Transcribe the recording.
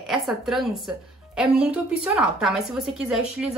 Essa trança é muito opcional, tá? Mas se você quiser estilizar